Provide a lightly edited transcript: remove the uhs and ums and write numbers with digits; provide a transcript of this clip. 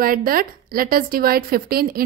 Write that. Let us divide 15